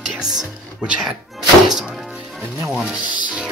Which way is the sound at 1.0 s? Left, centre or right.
Centre.